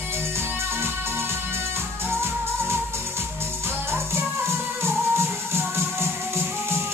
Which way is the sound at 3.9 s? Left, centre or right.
Right.